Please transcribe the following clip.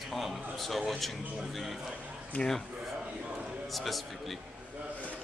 Home, so watching movie. Yeah. Specifically.